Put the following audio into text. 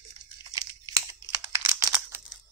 (no speech)